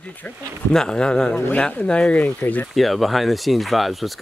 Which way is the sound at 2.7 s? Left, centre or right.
Centre.